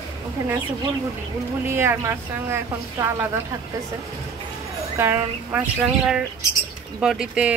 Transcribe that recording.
ওখানে আছে বুলবুলি। বুলবুলি আর মাছরাঙা এখন একটু আলাদা থাকতেছে, কারণ মাছরাঙার বডিতে